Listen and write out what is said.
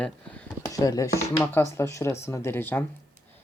Şöyle şu makasla şurasını deleceğim.